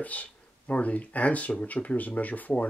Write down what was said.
Nor the answer, which appears in measure 4.